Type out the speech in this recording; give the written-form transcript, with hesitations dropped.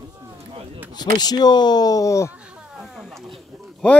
서시오.